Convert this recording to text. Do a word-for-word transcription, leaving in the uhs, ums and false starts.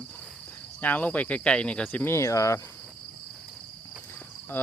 ย่างลงไปไกลๆนี่ก็สิมีเอ่อ